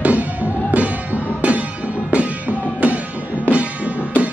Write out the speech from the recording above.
(no speech)